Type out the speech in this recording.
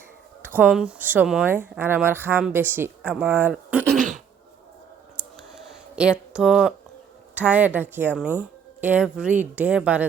কম সময় আর আমার কাম বেশি, আমার এত টায়ার্ড আকি আমি এভরি ডে বারে।